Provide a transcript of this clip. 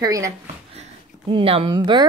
Karina. Number